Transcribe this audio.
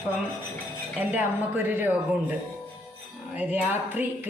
അപ്പം എൻ്റെ അമ്മക്കൊരു രോഗമുണ്ട്. രാത്രി.